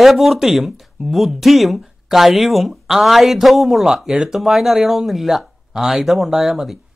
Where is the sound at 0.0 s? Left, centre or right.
Centre.